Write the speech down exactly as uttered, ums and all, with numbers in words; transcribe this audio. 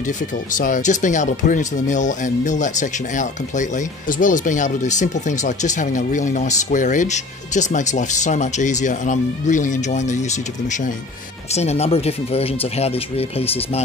Difficult. So just being able to put it into the mill and mill that section out completely, as well as being able to do simple things like just having a really nice square edge, just makes life so much easier, and I'm really enjoying the usage of the machine. I've seen a number of different versions of how this rear piece is made.